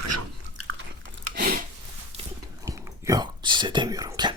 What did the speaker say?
Yok, size demiyorum.